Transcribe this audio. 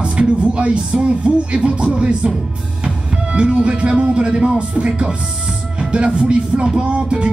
Parce que nous vous haïssons, vous et votre raison. Nous nous réclamons de la démence précoce, de la folie flambante, du